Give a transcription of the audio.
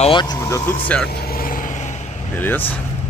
Tá ótimo, deu tudo certo. Beleza?